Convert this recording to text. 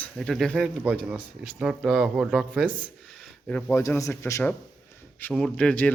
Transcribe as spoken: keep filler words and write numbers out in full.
এটা definitely poisonous, it's not dog face. এটা poisonous একটা সাপ। সমুদ্রের যে।